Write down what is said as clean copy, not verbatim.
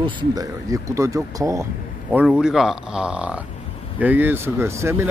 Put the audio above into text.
좋습니다. 입구도 좋고 오늘 우리가 여기에서 그 세미나.